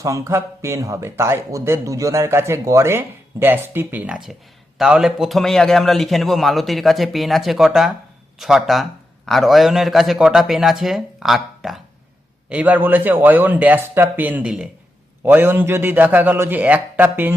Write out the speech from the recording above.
সংখ্যা পেন হবে, তাই ওদের দুজনের কাছে গড়ে ড্যাশটি পেন আছে। তাহলে প্রথমেই আগে আমরা লিখে নেব মালতীর কাছে পেন আছে কটা? 6টা। আর অয়নের কাছে কটা পেন আছে? 8টা। এইবার বলেছে অয়ন ড্যাশটা পেন দিলে, অয়ন যদি দেখা গেল যে একটা পেন